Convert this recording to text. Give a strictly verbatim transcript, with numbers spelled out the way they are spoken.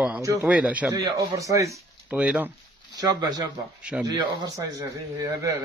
شوف. طويلة شابه. جاية oversize. طويلة. شابه شابه. شابة. جاية oversize يا أخي هذا.